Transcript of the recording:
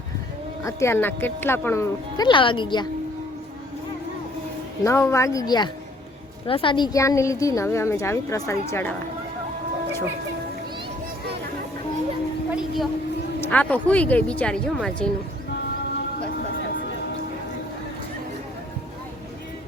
અત્યારના કેટલા પણ કેટલા વાગી ગયા? 9 વાગી ગયા. પ્રસાદી ક્યારની લીધી ને હવે અમે જાવી પ્રસાદી ચડાવવા. છો આ તો હુઈ ગઈ બિચારી. જો માર જીનું. બસ બસ.